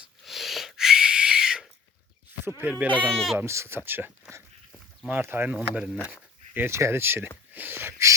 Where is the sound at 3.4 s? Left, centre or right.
Right.